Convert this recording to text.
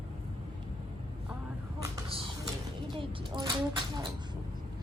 আর হচ্ছে এটাই কি? ও, এটা হচ্ছে আর ওষুধ।